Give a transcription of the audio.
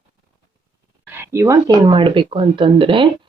ಇವಾಗ ಏನು ಮಾಡಬೇಕು ಅಂತಂದರೆ.